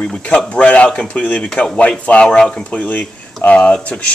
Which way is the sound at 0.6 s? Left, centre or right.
Left.